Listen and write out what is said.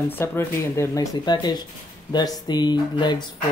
Separately, and they're nicely packaged. That's the legs for.